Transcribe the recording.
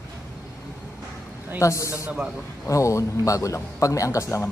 Ay, lang na bago. Oo, bago lang. Pag may angkas lang naman.